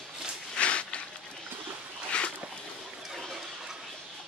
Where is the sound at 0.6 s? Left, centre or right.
Left.